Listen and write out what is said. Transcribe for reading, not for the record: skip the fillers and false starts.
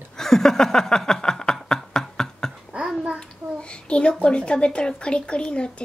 ママ。リノこれ食べたらカリカリになって。